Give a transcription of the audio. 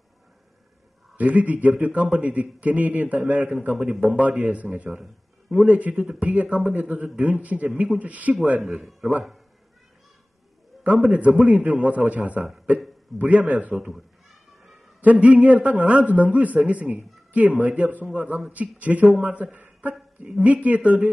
རི་ལི་འདི་རྒྱབ་དུས་ཀམ་པ་ནི་འདི་ཀེ་ནེ་ཌི་ཡན་དང་ཨ་མེ་རི་ཀན་ཀམ་པ་ནི་བོམ་བར་ཌི་ཡར་ཟེར་མཁན་ཅིག་ཡོད་རེད། དངོས་གནས་བྱེད་དུས་ཕ་གིའི་ཀམ་པ་ནི་དེ་ཚོ་མདུན་ཕྱིན་བྱས་མི་ཀུན་ཚོ་ཤི་དགོས་ཡ་འདྲ་རེད། རེད་པ། ཀམ་པ་ནི་འཛམ་བུ་གླིང་མདུན་ངོ་ཚ་བ་ཆགས་ཚར་བས་འབུར་ཡ་མེད་པ་བཟོ་ཐུབ། ཅན་འདི་ངས་ད་ང་རང་ཚོ་ནང་ཁུལ་ཟང་ངེ་ཟིང་ངེ་སྐད་མ་རྒྱབ་གསུང་ག་ཙམ་གཅིག་བྱེད་ཆོག་མ་རེད། ད་མི་སྐད་བཏང་དུས།